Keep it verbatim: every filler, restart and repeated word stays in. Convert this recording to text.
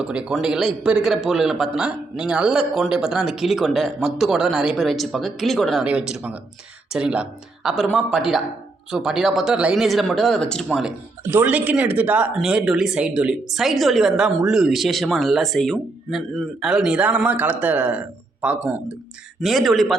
கூடிய கொண்டைகளில் இப்போ இருக்கிற பொருள்களை பார்த்தோன்னா, நீங்கள் நல்ல கொண்டை பார்த்தோன்னா அந்த கிளி கொண்டை, மத்து கொண்டை தான் நிறைய பேர் வச்சுருப்பாங்க. கிளி கொண்டை நிறைய வச்சுருப்பாங்க, சரிங்களா? அப்புறமா பட்டிடா. ஸோ பட்டிடா பார்த்தா லைனேஜில் மட்டும் தான் அதை வச்சுருப்பாங்களே. தொல்லிக்குன்னு எடுத்துட்டா நேர் டொல்லி, சைடு தொல்லி. சைடு தொல்லி வந்தால் முள் விசேஷமாக நல்லா செய்யும், நல்லா நிதானமாக களத்தை பார்க்கும். வந்து நேர் டொல்லி.